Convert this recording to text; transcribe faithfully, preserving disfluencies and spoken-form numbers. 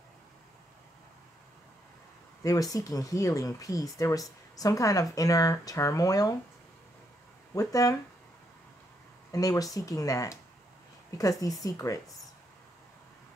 They were seeking healing, peace. There was some kind of inner turmoil with them. And they were seeking that because these secrets.